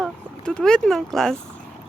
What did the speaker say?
Тут видно клас.